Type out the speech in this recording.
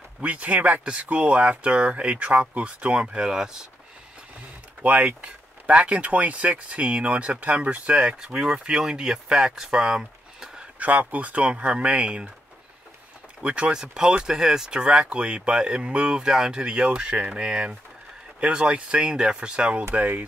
We came back to school after a tropical storm hit us. Like, back in 2016, on September 6th, we were feeling the effects from Tropical Storm Hermine, which was supposed to hit us directly, but it moved out into the ocean, and it was like sitting there for several days.